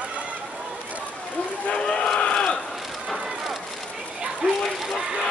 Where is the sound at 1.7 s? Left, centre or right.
Left.